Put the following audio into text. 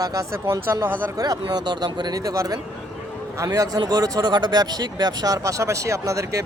রাখা আছে 55,000 করে, আপনারা দরদাম করে নিতে পারবেন। আমিও একজন গরু ছোটোখাটো ব্যবসায়িক, ব্যবসার পাশাপাশি আপনাদেরকে।